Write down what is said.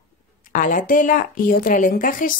a la tela y otra al encaje.